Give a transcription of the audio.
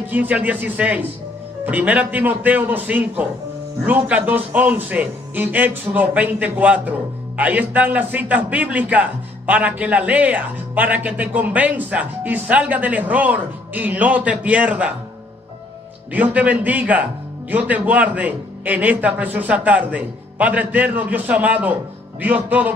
15 al 16, Primera Timoteo 2:5, Lucas 2:11 y Éxodo 24. Ahí están las citas bíblicas para que la lea, para que te convenza y salga del error y no te pierda. Dios te bendiga, Dios te guarde en esta preciosa tarde. Padre eterno, Dios amado, Dios todo.